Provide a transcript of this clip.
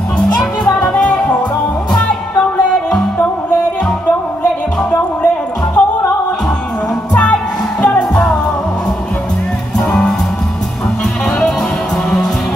If you got a man, hold on tight. Don't let him, don't let him, don't let him, don't let him. Hold on to him tight. Don't let him go.